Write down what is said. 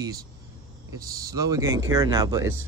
It's slowly getting cured now, but it's